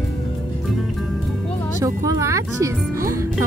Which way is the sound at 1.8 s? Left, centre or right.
Right.